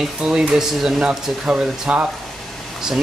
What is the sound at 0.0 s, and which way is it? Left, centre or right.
Speech, centre.